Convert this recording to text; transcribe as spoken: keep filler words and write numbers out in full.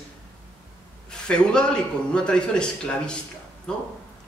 Feudal y con una tradición esclavista, ¿no?